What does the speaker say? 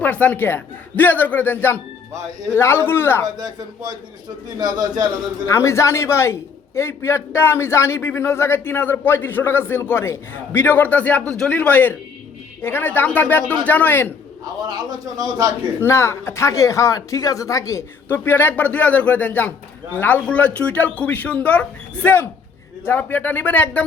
Percent কে 2000 করে দেন যান। ভাই, এই লালগুল্লা। দেখছেন 3500, 3000, 4000 করে। আমি জানি ভাই, এই পেয়ারটা আমি জানি বিভিন্ন জায়গায় 3000 3500 টাকা সেল করে। ভিডিও করতেছি আব্দুল জলিল ভাইয়ের, এখানে দাম থাকবে একদম জানোয়েন। আবার আলোচনাও থাকে। না থাকে, হ্যাঁ ঠিক আছে থাকে। তো পেয়ারটা একবার 2000 করে দেন যান। লালগুল্লা চুইটাল খুবই সুন্দর সেম। যারা পেয়ারটা নেবেন একদম।